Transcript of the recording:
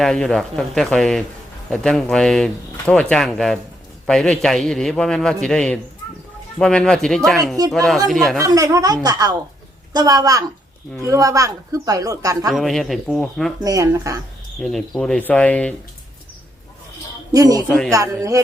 อยู่ดอก ตั้งแต่ข่อย จั่งข่อยโทรจ้างก็ไปด้วยใจอีหลี บ่แม่นว่าสิได้จ้าง บ่ได้คิดว่าเงินมาทำได้เท่าใดก็เอา แต่ว่าว่าง ถือว่าว่างก็คือไปโลด การทำ ถือว่าเฮ็ดให้ปู่เนาะ แม่นค่ะ เฮ็ดให้ปู่ได้ซอย อยู่นี่คือกัน เฮ็